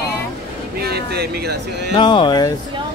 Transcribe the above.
Migración. No, es.